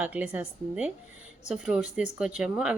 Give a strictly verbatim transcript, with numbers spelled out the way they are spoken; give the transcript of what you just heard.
ఆకలేసేస్తుంది. So fruits తీసుకొచ్చాము. అవి.